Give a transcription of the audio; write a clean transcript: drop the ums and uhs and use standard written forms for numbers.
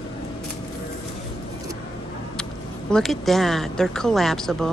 Look at that. They're collapsible.